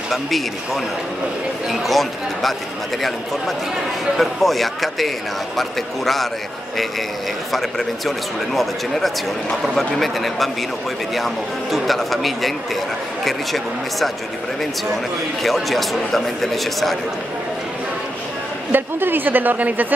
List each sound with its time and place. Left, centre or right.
1.7 s speech: centre
4.2 s speech: centre
9.6 s speech: centre
15.4 s speech: centre
18.7 s a woman's voice: right